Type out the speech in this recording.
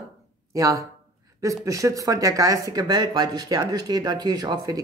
Ja, bist beschützt von der geistigen Welt, weil die Sterne stehen natürlich auch für die